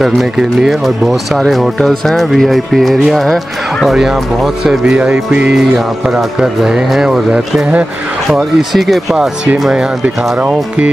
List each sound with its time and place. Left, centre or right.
0.0 s speech: centre
8.3 s speech: centre